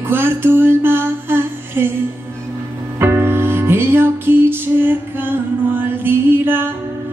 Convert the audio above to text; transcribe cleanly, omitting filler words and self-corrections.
Guardo il mare e gli occhi cercano al di là.